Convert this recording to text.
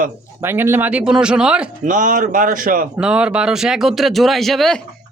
ভাঙ্গা নিলে মাদি 1500, নর? নর 1200। নর 1200, একত্রে জোড়া হিসাবে।